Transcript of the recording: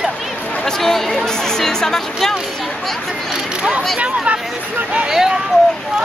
Parce que ça marche bien aussi. On va fusionner.